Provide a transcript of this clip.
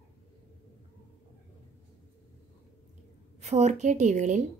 4K ടിവികളിൽ.